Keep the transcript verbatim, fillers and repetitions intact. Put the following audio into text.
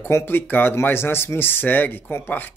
Complicado, mas antes me segue, compartilha.